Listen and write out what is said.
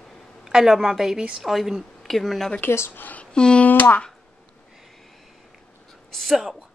I love my babies. I'll even give them another kiss. Mwah. So,